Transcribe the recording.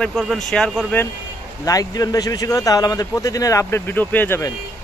করবেন, শেয়ার করবেন, লাইক দিবেন বেশি বেশি করে, তাহলে আমাদের প্রতিদিনের আপডেট ভিডিও পেয়ে যাবেন।